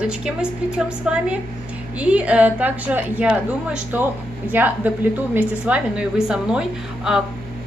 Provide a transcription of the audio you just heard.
Мы сплетем с вами. И также я думаю, что я доплету вместе с вами, ну и вы со мной,